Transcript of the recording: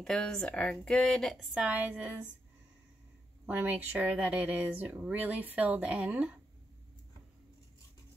Those are good sizes. Want to make sure that it is really filled in.